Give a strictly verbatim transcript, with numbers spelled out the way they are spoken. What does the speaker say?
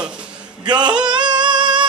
God.